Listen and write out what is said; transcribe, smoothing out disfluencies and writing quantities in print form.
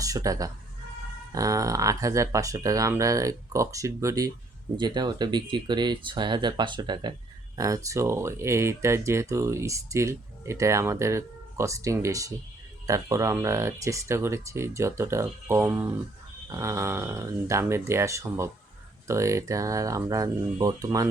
টাকা, 8,500 টাকা। আমরা cork sheet body যেটা, ওটা বিক্রি করি 6,500 টাকায়। সো এইটা যেহেতু স্টিল, এটা আমাদের কস্টিং বেশি। তারপরও আমরা চেষ্টা করেছি যতটা কম দামে দেয়া সম্ভব। তো এটা আমরা বর্তমান।